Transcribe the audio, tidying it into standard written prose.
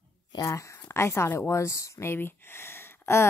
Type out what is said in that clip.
Yeah, I thought it was, maybe.